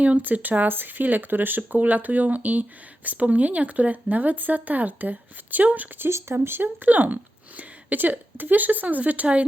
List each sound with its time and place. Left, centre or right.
0.0 s speech: right
6.1 s speech: right
6.3 s speech: right
6.8 s a woman's voice: right